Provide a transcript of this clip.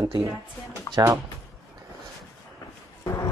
Grazie. Ciao.